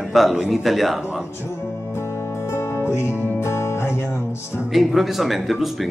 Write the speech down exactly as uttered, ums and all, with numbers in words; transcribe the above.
Cantarlo in italiano. E improvvisamente Bruce Springsteen.